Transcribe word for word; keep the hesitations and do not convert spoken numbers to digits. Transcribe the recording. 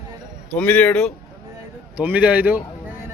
తొమ్మిది ఏడు తొమ్మిది ఐదు.